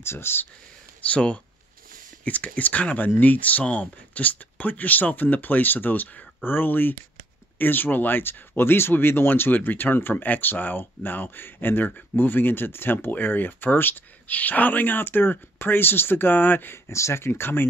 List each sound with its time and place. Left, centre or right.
0.0 s speech: left
1.0 s speech: left
16.9 s speech: left
17.2 s speech: left